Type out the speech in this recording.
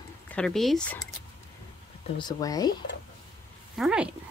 Cutter bees, put those away. All right.